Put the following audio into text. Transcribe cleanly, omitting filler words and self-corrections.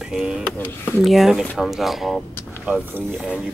Paint and then it comes out all ugly and you.